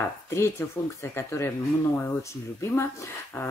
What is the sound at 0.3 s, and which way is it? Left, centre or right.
Speech, left.